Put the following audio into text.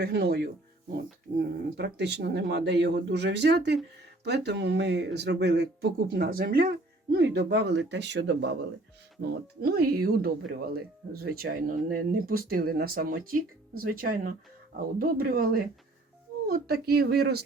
Гною. От, практично нема де його дуже взяти, тому ми зробили покупна земля, ну і додали те, що додали. От. Ну і удобрювали, звичайно, не пустили на самотік, звичайно, а удобрювали. Ну, от такі виросли.